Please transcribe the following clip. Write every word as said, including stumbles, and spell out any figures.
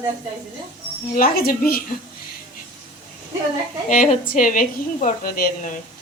লাগে যে বিয়া। এই হচ্ছে বেকিং পাউডার দিয়ে দিলাম আমি।